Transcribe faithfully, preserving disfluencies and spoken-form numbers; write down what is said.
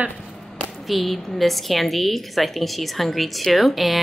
Feed Miss Candy because I think she's hungry too. And